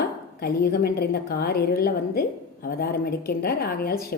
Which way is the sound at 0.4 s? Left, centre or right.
Left.